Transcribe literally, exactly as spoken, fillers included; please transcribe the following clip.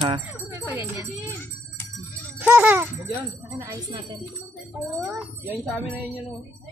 Ha? May pa ganyan. Yan. Baka naayos natin. Yan sa amin na yun yun oh.